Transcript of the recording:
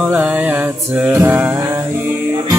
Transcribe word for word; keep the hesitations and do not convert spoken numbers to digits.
Yang terakhir.